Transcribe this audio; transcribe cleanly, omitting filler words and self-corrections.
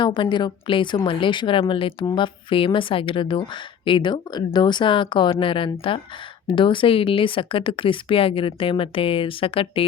ನಾವು ಬಂದಿರೋ ಪ್ಲೇಸು ಮಲ್ಲೇಶ್ವರಮಲ್ಲಿ ತುಂಬ ಫೇಮಸ್ ಆಗಿರೋದು ಇದು ದೋಸಾ ಕಾರ್ನರ್ ಅಂತ. ದೋಸೆ ಇಲ್ಲಿ ಸಖತ್ತು ಕ್ರಿಸ್ಪಿ ಆಗಿರುತ್ತೆ ಮತ್ತು ಸಖತ್.